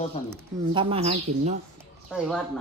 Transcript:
ทำมาหากินเนาะ ใต้วัดนะ